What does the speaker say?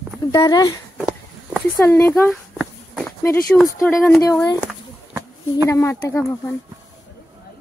डर है फिसलने का, मेरे शूज थोड़े गंदे हो गए। हीरा माता का भवन।